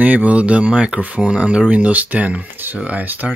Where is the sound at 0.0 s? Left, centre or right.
Centre.